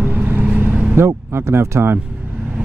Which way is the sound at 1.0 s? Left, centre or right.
Right.